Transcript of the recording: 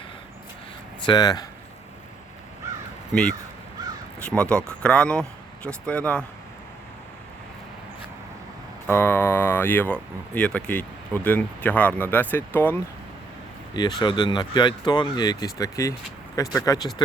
Це мій шматок крану, частина. Є такий один тягар на 10 тонн, є ще один на 5 тонн, є якась така частина.